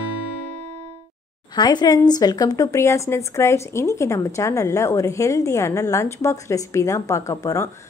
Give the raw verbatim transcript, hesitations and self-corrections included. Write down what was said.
Hi friends, welcome to Priya's Net Scribes. இன்றைக்கி நம்ம சேனலில் ஒரு ஹெல்த்தியான lunch box recipe தான் பார்க்க போகிறோம்.